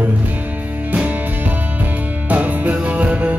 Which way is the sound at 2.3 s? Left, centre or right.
Right.